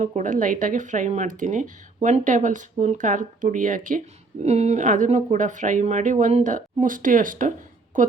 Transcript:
ಕೂಡ ಲೈಟಾಗಿ ಫ್ರೈ ಮಾಡ್ತೀನಿ. 1 ಟೇಬಲ್ ಸ್ಪೂನ್ ಖಾರದ ಪುಡಿ ಹಾಕಿ ಅದನ್ನು ಕೂಡ ಫ್ರೈ ಮಾಡಿ ಒಂದು ಮುಷ್ಟಿಯಷ್ಟು.